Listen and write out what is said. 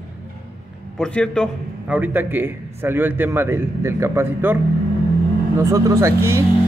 Por cierto, ahorita que salió el tema del capacitor, nosotros aquí